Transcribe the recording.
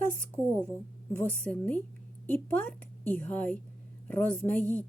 Казково восени і парк, і гай, розмаїть.